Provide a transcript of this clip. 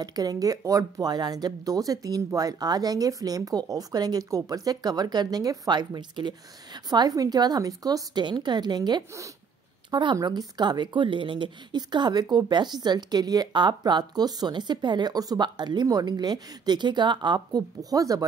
Add करेंगे और boil आने, जब 2 से 3 बॉयल आ जाएंगे फ्लेम को ऑफ करेंगे, इसको ऊपर से कवर कर देंगे 5 मिनट्स के लिए। 5 मिनट के बाद हम इसको स्टेन कर लेंगे और हम लोग इस कहवे को ले लेंगे। इस कहवे को बेस्ट रिजल्ट के लिए आप रात को सोने से पहले और सुबह अर्ली मॉर्निंग लें, देखिएगा आपको बहुत ज़बरदस्त।